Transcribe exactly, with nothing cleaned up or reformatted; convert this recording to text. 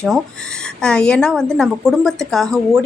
ஏன்னா வந்து நம்ம குடும்பத்துக்காக ஓடி.